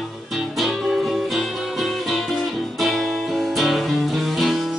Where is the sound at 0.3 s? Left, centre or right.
Centre.